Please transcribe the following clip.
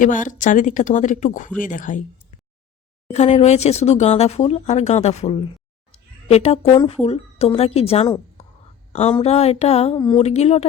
এবার চারিদিকটা তোমাদের একটু ঘুরে দেখাই। এখানে রয়েছে শুধু গাঁদা ফুল আর গাঁদা ফুল। এটা কোন ফুল তোমরা কি জানো? আমরা এটা মুরগি লটা।